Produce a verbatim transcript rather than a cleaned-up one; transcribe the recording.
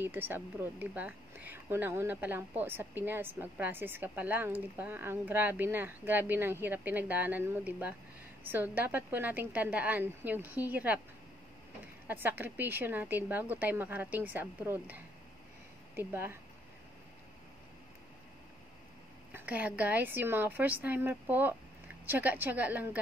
Dito sa abroad, 'di ba? Unang-una pa lang po sa Pinas, mag-process ka pa lang, 'di ba? Ang grabe na, grabe ng hirap pinagdaanan mo, 'di ba? So dapat po nating tandaan yung hirap at sakripisyo natin bago tayo makarating sa abroad, 'di ba? Kaya guys, yung mga first timer po, tiyaga-tiyaga lang.